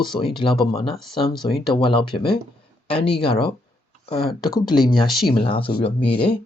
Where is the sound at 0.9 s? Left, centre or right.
Centre.